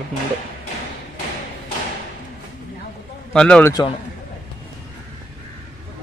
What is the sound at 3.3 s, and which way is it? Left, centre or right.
Speech, centre.